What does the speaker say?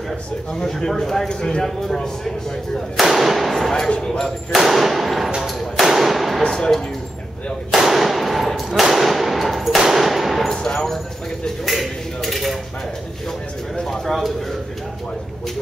Six. I'm going to your first magazine downloaded to 6. So actually allowed to carry one. Let's say you go sour, like I said, you need another mag. You don't have.